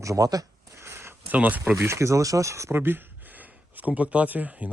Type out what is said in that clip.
Обжимати. Це у нас пробіжки залишились з комплектації. І